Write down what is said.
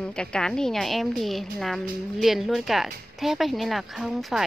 Cả cán thì nhà em thì làm liền luôn cả thép ấy, nên là không phải.